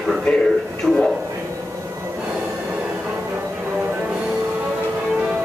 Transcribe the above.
Prepared to walk.